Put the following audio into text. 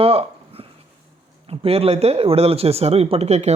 పేర్లు అయితే విడుదల చేశారు. ఇప్పటికే.